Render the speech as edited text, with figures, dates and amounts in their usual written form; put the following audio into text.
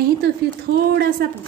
नहीं तो फिर थोड़ा सा।